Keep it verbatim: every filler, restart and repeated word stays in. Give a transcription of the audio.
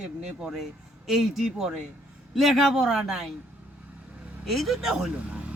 সেভেনে পড়ে, এইটি পড়ে, লেখাপড়া নাই, এই জন্য হইলো না।